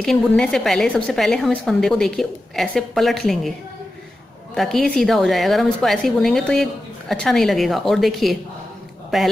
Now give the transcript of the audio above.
लेकिन बुनने से पहले सबसे पहले हम इस फंदे को देखिए ऐसे पलट लेंगे ताकि ये सीधा हो जाए। अगर हम इसको ऐसे ही बुनेंगे तो ये अच्छा नहीं लगेगा। और देखिए पहला